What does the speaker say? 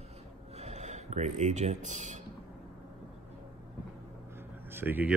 Great agents. So you could give